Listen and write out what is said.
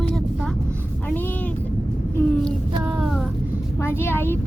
शकता. आणि इथं माझी आई.